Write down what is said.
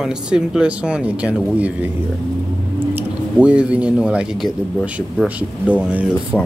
On the simplest one, you can wave your hair. Waving, you know, like you get the brush, you brush it down and it will form.